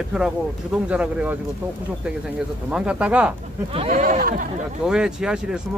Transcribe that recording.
대표라고 주동자라 그래가지고 또 구속되게 생겨서 도망갔다가 교회 지하실에 숨어.